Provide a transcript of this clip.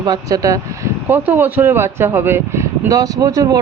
বাচ্চাটা কত বছরের বাচ্চা হবে? 10 বছর।